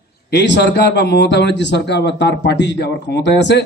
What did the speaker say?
এই সরকার বা মমতা ব্যানার্জি সরকার বা তার পার্টি যদি আবার ক্ষমতায় আসে।